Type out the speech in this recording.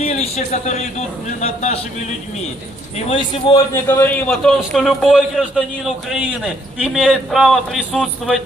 Насилия, которые идут над нашими людьми. И мы сегодня говорим о том, что любой гражданин Украины имеет право присутствовать.